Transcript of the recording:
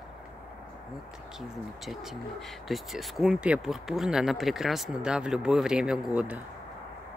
Вот такие замечательные. То есть скумпия пурпурная, она прекрасна, да, в любое время года.